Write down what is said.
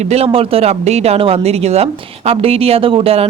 കിടിലം പോലത്തെ ഒരു അപ്ഡേറ്റ് ആണ് വന്നിരിക്കുന്നത്. അപ്ഡേറ്റ് ചെയ്യാത്ത കൂട്ടുകാരാണ്.